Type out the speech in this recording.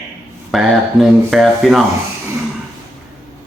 818 พี่น้อง